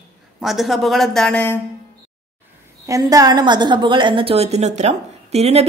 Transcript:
മദ്ഹബുകൾ എന്താണ്? എന്താണ് മദ്ഹബുകൾ എന്ന ചോദ്യത്തിന്റെ ഉത്തരം തിരുനബി